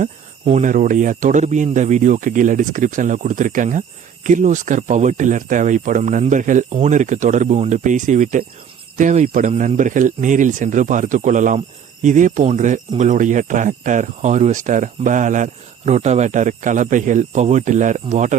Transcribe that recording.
ஓனருடைய தொடர்பு இந்த வீடியோக்கு கீழே டிஸ்கிரிப்ஷனில் கொடுத்துருக்காங்க. கிர்லோஸ்கர் பவர் டில்லர் தேவைப்படும் நண்பர்கள் ஓனருக்கு தொடர்பு கொண்டு பேசிவிட்டு தேவைப்படும் நண்பர்கள் நேரில் சென்று பார்த்து கொள்ளலாம். இதே போன்று உங்களுடைய tractor, harvester, baler, rotavator, கலப்பைகள், power tiller, water